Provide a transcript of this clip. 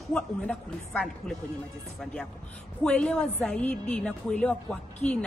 Kuwa unaenda kurefund kule kwenye emergency fund yako, kuelewa zaidi na kuelewa kwa kina.